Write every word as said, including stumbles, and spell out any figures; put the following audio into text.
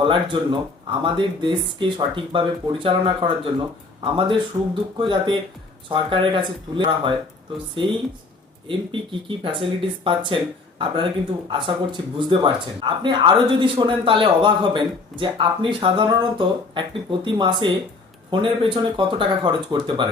বলার জন্য, আমাদের দেশকে সঠিকভাবে পরিচালনা করার জন্য, আমাদের সুখ দুঃখ যাতে সরকারের কাছে তুলে ধরা হয়, তো সেই এমপি কি কি ফ্যাসিলিটিস পাচ্ছেন আপনারা কিন্তু আশা করছি বুঝতে পারছেন। আপনি আরও যদি শোনেন তাহলে অবাক হবেন যে আপনি সাধারণত একটি প্রতি মাসে ফোনের পেছনে কত টাকা খরচ করতে পারেন।